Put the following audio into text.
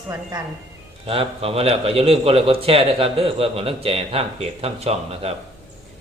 สวนกัน ครับเข้ามาแล้วก็อย่าลืมกดไลค์กดแชร์ด้วยครับเด้อเพื่อเป็นกำลังใจให้ทางเพจทางช่องนะครับ